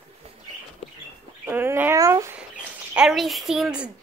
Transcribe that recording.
Now everything's